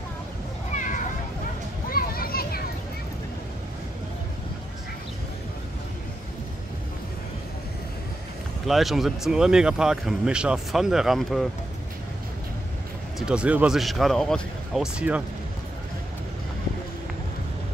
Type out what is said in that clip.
Gleich um 17 Uhr im Megapark, Mischa von der Rampe. Sieht doch sehr übersichtlich gerade auch aus hier.